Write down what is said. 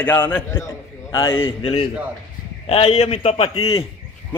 Legal, né? Aí, beleza. Aí eu me topo aqui.